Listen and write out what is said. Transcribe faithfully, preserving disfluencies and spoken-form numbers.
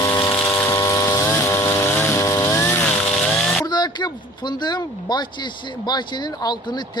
Buradaki fındığın bahçesi, bahçenin altını.